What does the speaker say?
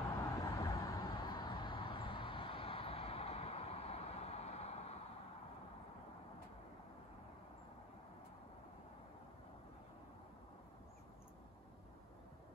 (no speech)